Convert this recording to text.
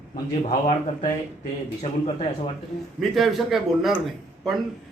मग जे भाववाढ करताय ते दिशाभूल करताय असं वाटतं का? मी त्या विषयात काय बोलणार नाही, पण.